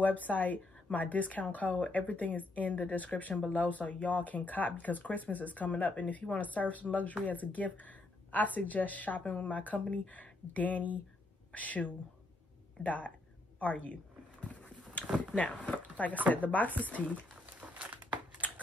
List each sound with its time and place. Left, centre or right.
0.0 s a woman's voice: left
14.4 s a sound: left
15.1 s speech: left
17.6 s crumpling: right